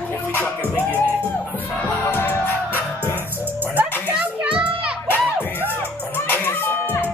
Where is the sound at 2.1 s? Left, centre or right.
Left.